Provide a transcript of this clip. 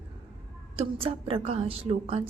तुमचा प्रकाश लोकांसमोर.